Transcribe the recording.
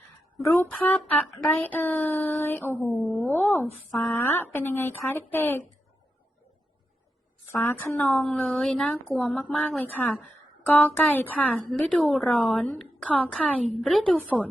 รูปภาพอะไรเอ่ย โอ้โห ฟ้าเป็นยังไงคะเด็กๆ ฟ้าคะนองเลย น่ากลัวมากๆเลยค่ะ กอไก่ค่ะ ฤดูร้อน ขอไข่ ฤดูฝน